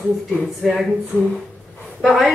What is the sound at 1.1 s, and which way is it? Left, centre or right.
Speech, left.